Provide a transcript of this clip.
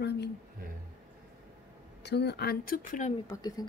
네. 저는 안투프라민밖에 생각.